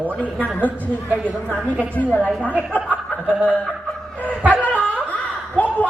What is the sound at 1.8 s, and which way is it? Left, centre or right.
Speech, left.